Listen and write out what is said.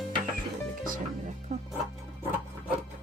Şöyle keselim bir dakika.